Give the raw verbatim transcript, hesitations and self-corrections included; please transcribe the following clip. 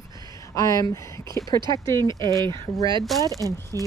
I'm protecting a red bud in here.